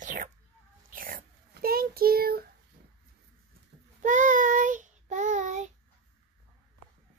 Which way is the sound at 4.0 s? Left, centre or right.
Right.